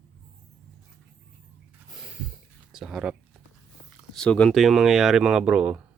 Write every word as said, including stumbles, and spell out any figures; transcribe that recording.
Sa harap. So ganito yung mangyayari mga bro.